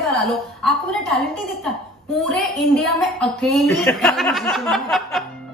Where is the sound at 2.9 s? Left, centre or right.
Centre.